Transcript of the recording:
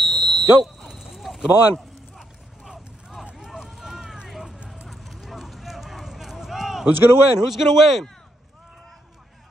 Go. Come on. Who's going to win? Who's going to win?